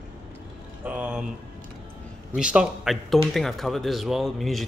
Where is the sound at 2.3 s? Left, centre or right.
Centre.